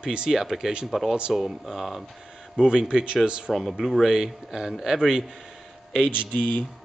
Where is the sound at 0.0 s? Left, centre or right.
Centre.